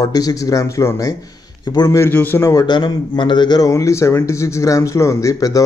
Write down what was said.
46 గ్రామ్స్లో ఉన్నాయి. ఇప్పుడు మీరు చూస్తున్న వడ్డానం మన దగ్గర ఓన్లీ 76 గ్రామ్స్లో ఉంది. పెద్ద.